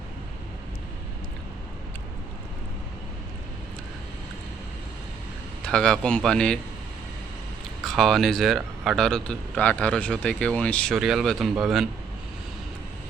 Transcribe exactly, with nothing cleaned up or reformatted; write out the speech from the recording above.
থাকা কোম্পানির, খাওয়া নিজের, আঠারো আঠারোশো থেকে উনিশশো রিয়াল বেতন পাবেন।